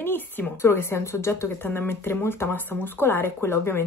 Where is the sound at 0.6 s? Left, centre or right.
Left.